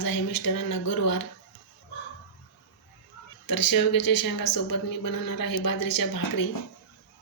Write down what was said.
आहे मिस्टरांना गुरुवार. तर शेवग्याच्या शेंगासोबत मी बनवणार आहे बाजरीच्या भाकरी.